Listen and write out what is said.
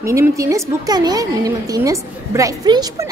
Minimum thickness bukan ya. Minimum thickness bright fringe pun.